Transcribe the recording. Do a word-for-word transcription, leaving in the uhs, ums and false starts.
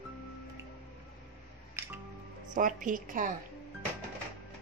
ซอสพริกค่ะ